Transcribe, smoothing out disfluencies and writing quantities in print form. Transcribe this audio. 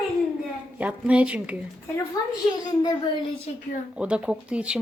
Elinde. Yatmaya çünkü. Telefon niye elinde böyle çekiyorsun? O da koktuğu için.